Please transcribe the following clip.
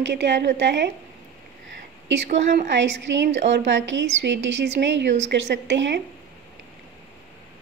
के तैयार होता है। इसको हम आइसक्रीम्स और बाकी स्वीट डिशेस में यूज़ कर सकते हैं।